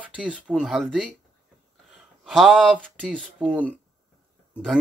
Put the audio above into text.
Teaspoon हल्दी, half tea spoon.